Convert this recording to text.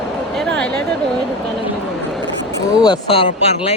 कुठे राहिलाय तर डोळे दुखायला लागले. ओ सार पारलाय.